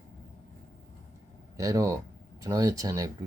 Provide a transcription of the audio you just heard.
အဲတော့ကျွန်တော်ရဲ့ channel.